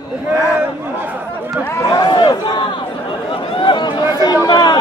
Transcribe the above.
Simba.